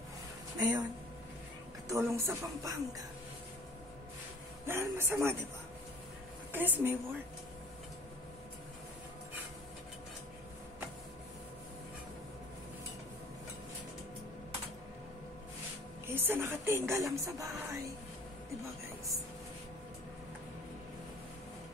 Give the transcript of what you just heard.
Ngayon, katulong sa Pampanga. Wala masama, di ba? At least may work. Kaysa nakatingga lang sa bahay. Di ba, guys?